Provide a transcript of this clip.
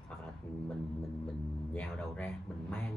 Hoặc là mình nhào đầu ra, mình mang.